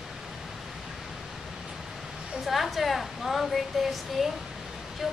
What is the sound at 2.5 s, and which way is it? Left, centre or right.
A woman's voice, centre.